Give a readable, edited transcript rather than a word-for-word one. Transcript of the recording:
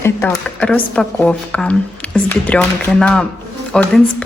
І так, розпаковка з Бідрюнки на 1,5.